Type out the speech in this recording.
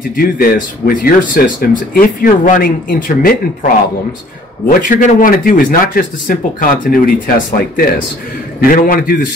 To do this with your systems, if you're running intermittent problems, what you're going to want to do is not just a simple continuity test like this. You're going to want to do the